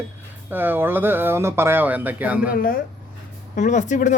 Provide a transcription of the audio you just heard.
ഉള്ളത് ഒന്ന് പറയാമോ എന്തൊക്കെയാണെന്ന്? നമ്മൾ ഫസ്റ്റ് ഇവിടുന്ന്.